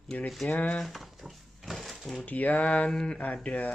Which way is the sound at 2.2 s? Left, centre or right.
Left.